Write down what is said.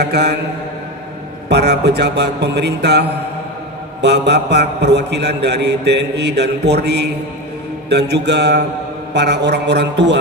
Para pejabat pemerintah, bapak-bapak perwakilan dari TNI dan Polri, dan juga para orang-orang tua.